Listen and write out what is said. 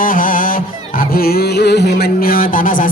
అభీహి మన్యో తమస.